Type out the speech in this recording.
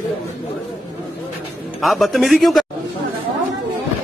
आप बदतमीजी क्यों कर?